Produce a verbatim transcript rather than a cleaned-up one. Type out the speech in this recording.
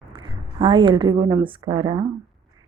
Hi, ಎಲ್ರಿಗೂ ನಮಸ್ಕಾರ.